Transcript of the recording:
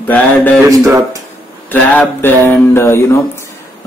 Bad and trapped and you know.